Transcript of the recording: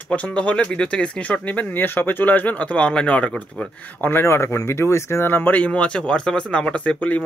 পছন্দ হলে ভিডিও থেকে স্ক্রিনশট নেবেন, নিয়ে শপে চলে আসবেন অথবা অনলাইনে অর্ডার করতে পারেন, অনলাইনে অর্ডার করবেন। ভিডিও স্ক্রিনের নাম্বারে ইমো আছে, হোয়াটসঅ্যাপ আছে, নাম্বারটা সেভ করলে ইমো।